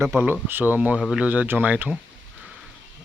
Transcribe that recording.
পালোঁ। চ' মই ভাবিলোঁ যে জনাই থওঁ।